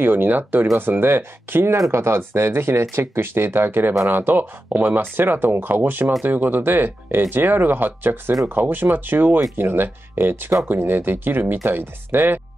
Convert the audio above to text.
ようになっておりますんで、気になる方はですね、ぜひね、チェックしていただければなと思います。シェラトン鹿児島ということで、JR が発着する鹿児島中央駅のね、近くにね、できるみたいですね。